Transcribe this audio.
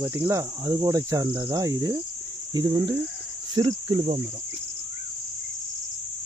பார்த்தீங்களா, அது கூட சார்ந்ததான் இது. இது வந்து சிறுக்கிழுவ மரம்.